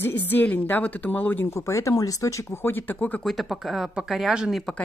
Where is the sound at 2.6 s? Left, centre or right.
Left.